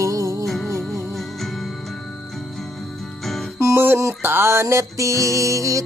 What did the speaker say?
มื่นตาแน่ตี